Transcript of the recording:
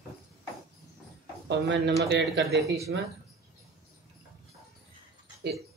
और मैं नमक ऐड कर देती इसमें।